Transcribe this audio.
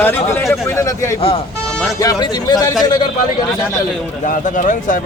લઈને કોઈને નથી આપી. એ આપણી જિમ્મેદારી છે નગરપાલિકાની સાહેબ. જાણ તો કરવાની સાહેબ.